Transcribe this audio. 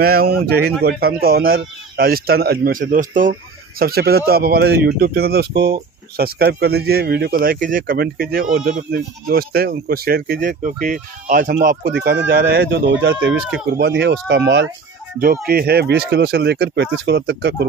मैं हूं जय हिंद गोट फार्म का ऑनर राजस्थान अजमेर से। दोस्तों सबसे पहले तो आप हमारा जो यूट्यूब चैनल है उसको सब्सक्राइब कर लीजिए, वीडियो को लाइक कीजिए, कमेंट कीजिए और जो भी अपने दोस्त हैं उनको शेयर कीजिए, क्योंकि आज हम आपको दिखाने जा रहे हैं जो 2023 की कुर्बानी है उसका माल, जो कि है 20 किलो से लेकर 35 किलो तक का।